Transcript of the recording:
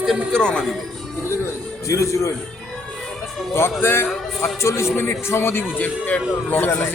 মিক্কে রওনা দিবো। 00 অইলে। তোঁয়াত্তে 45 মিনিট সময় দিবো যে লড়ত।